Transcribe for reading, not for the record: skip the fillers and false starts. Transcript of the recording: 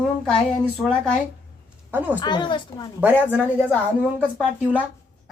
अणुअंक आहे आणि 16 काय? अणुवस्तुमान आहे. अणुवस्तुमान आहे. बऱ्याच जणांनी त्याचा अणुअंकच पाठ ठेवला.